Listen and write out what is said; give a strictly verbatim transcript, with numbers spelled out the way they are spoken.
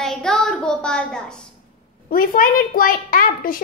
By Gaur Gopal Das. We find it quite apt to